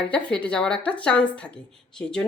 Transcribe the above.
ফেটে যাওয়ার একটা চান্স থাকে। সেই জন্য।